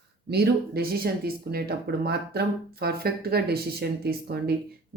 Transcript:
మీరు డెసిషన్ తీసుకునేటప్పుడు మాత్రం పర్ఫెక్ట్గా డెసిషన్ తీసుకోండి.